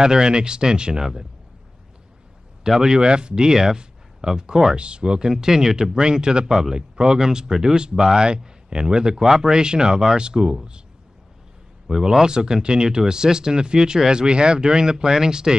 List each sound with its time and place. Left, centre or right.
0.0 s speech: centre
2.6 s speech: centre
11.9 s speech: centre